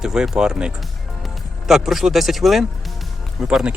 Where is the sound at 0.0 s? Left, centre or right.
Centre.